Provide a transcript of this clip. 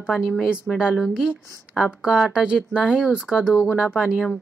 पानी मैं इसमें डालूंगी। आपका आटा जितना है उसका 2 गुना पानी हम।